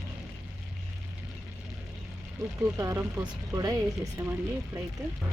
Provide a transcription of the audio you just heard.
ఉప్పు, కారం, పసుపు కూడా వేసేసామండి. ఇప్పుడైతే.